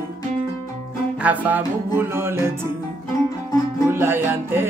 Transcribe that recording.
A faa mu buloo le ti, bula yante.